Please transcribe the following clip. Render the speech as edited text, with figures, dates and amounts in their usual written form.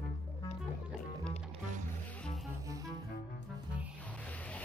(no speech)